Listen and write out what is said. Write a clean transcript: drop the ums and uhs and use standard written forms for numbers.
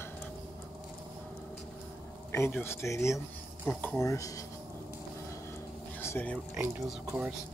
Angel Stadium, of course. Stadium, Angels, of course.